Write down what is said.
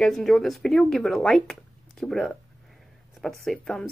You guys enjoyed this video, give it a like, give it a, I was about to say thumbs